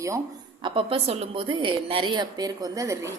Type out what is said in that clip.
அப்பப்போ சொல்லும்போது நிறைய பேருக்கு வந்து அது ரீச்.